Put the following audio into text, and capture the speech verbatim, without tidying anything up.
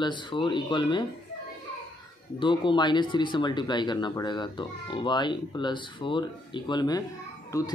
Plus four equal में दो को माइनस थ्री से मल्टीप्लाई करना पड़ेगा, तो Y plus four equal में टू।